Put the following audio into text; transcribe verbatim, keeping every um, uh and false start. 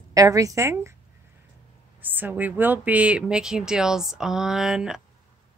everything. So we will be making deals on